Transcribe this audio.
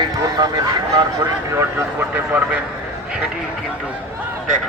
গোল নামের সোনার হরিণটি অর্জন করতে পারবেন, সেটি কিন্তু দেখা।